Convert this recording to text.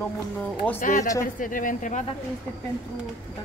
Luăm un os de aici? Da, dar trebuie întrebat dacă este pentru...